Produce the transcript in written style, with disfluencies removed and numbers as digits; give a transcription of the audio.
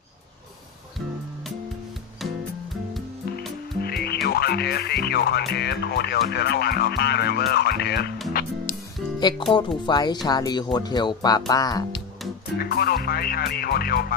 CQ contest CQ contest Hotel Sierra 1 Alpha November contest. Echo 25 Charlie Hotel Papa. Echo 25 Charlie Hotel.